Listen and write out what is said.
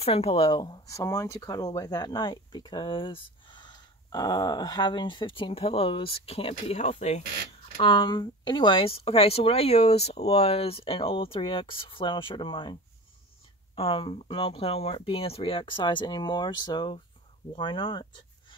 Friend pillow, someone to cuddle with at night, because having 15 pillows can't be healthy. Anyways, okay, so what I used was an old 3X flannel shirt of mine. I don't plan on being a 3X size anymore, so why not?